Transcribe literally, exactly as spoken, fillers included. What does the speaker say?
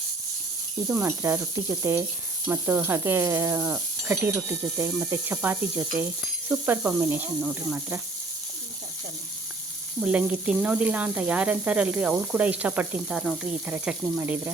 ಇದು ಮಾತ್ರ ರೊಟ್ಟಿ ಜೊತೆ ಮತ್ತು ಹಾಗೆ ಕಟಿ ರೊಟ್ಟಿ ಜೊತೆ ಮತ್ತು ಚಪಾತಿ ಜೊತೆ ಸೂಪರ್ ಕಾಂಬಿನೇಷನ್ ನೋಡಿರಿ ಮಾತ್ರ. ಮುಲ್ಲಂಗಿ ತಿನ್ನೋದಿಲ್ಲ ಅಂತ ಯಾರಂತಾರಲ್ರಿ, ಅವ್ರು ಕೂಡ ಇಷ್ಟಪಟ್ಟು ತಿಂತಾರೆ ನೋಡಿರಿ ಈ ಥರ ಚಟ್ನಿ ಮಾಡಿದರೆ.